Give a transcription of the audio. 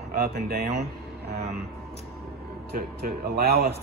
Up and down to allow us